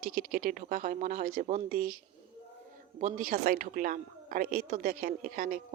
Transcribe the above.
Ticket কেটে ঢোকা হয়, মনে হয় যে বন্দি বন্দি খাঁচায় ঢুকলাম। আর এই তো দেখেন এখানে।